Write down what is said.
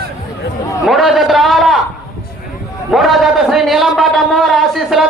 మూడో జత రావాలా? మూడో జత శ్రీ నీలంపాటి అమ్మవారి ఆశీస్సులతో.